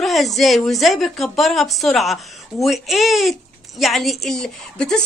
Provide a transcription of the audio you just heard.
إزاي وازاي بتكبرها بسرعة، وإيه يعني.